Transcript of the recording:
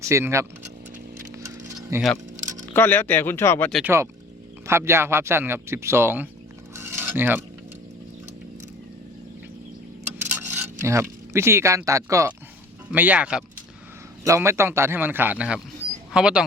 เซนครับ นี่ครับ ก็แล้วแต่คุณชอบว่าจะชอบพับยาวพับสั้นครับ12นี่ครับ นี่ครับ วิธีการตัดก็ไม่ยากครับ เราไม่ต้องตัดให้มันขาดนะครับเขาไม่ต้อง